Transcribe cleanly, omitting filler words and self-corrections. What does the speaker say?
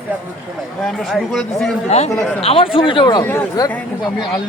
আমরা শুরু করে দিচ্ছি কিন্তু। আমার ছবিটা ওরাও। আমি।